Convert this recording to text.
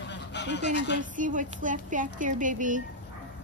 You're gonna go see what's left back there, baby.